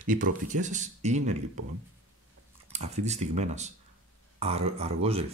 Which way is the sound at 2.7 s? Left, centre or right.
Centre.